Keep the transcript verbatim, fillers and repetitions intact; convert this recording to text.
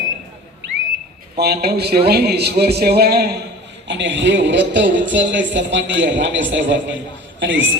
मानव सेवा ही ईश्वर सेवा आहे आणि हे व्रत उचलले सन्माननीय राणे साहेबांनी आणि.